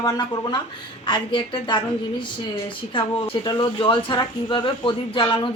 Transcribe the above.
বান্না করবো না, আজকে একটা দারুণ জিনিস শিখাবো। সেটা হলো জল ছাড়া কিভাবে প্রদীপ জ্বালানো।